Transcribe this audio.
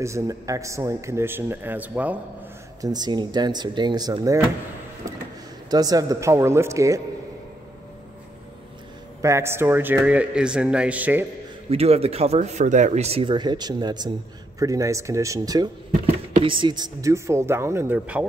Is in excellent condition as well. Didn't see any dents or dings on there. Does have the power lift gate. Back storage area is in nice shape. We do have the cover for that receiver hitch, and that's in pretty nice condition too. These seats do fold down and they're power.